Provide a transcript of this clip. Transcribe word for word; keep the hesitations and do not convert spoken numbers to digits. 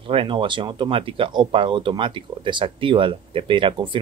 renovación automática o pago automático. Desactívala. Te pedirá confirmación.